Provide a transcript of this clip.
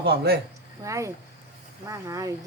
พร้อมเลย ไว้มาหา